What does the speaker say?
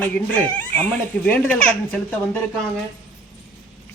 இன்று அம்மனுக்கு வேண்டுதல் கடன் செலுத்த வந்திருக்காங்க.